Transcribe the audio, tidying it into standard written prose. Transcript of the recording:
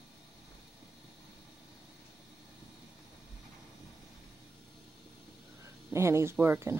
Nanny's working.